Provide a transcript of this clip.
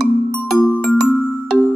(no speech)